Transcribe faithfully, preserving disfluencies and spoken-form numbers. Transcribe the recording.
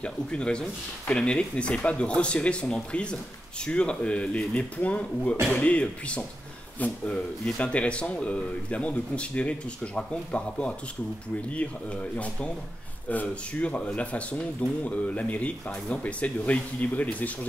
Il n'y a aucune raison que l'Amérique n'essaye pas de resserrer son emprise sur euh, les, les points où, où elle est puissante. Donc euh, il est intéressant, euh, évidemment, de considérer tout ce que je raconte par rapport à tout ce que vous pouvez lire euh, et entendre euh, sur la façon dont euh, l'Amérique, par exemple, essaie de rééquilibrer les échanges.